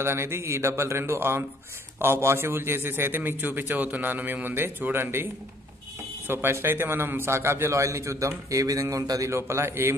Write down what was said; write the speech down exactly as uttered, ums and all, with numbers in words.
అనేది ఈ డబ్బాలు రెండు ఆన్ వాషబుల్ చేసేసి అయితే మీకు చూపించబోతున్నాను మీ ముందే, చూడండి. సో ఫస్ట్ అయితే మనం సాకాబ్జల్ ఆయిల్ని చూద్దాం, ఏ విధంగా ఉంటుంది, లోపల ఏం.